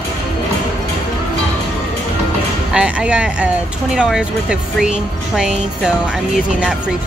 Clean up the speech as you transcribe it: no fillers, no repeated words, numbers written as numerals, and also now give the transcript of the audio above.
I got $20 worth of free play, so I'm using that free